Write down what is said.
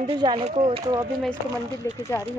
मंदिर जाने को, तो अभी मैं इसको मंदिर लेके जा रही हूँ।